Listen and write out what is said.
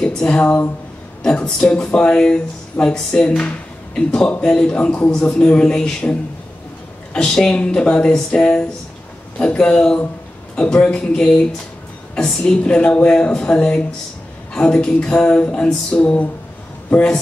To hell that could stoke fires like sin in pot-bellied uncles of no relation. Ashamed about their stares, a girl, a broken gate, asleep and unaware of her legs, how they can curve and soar, breasts.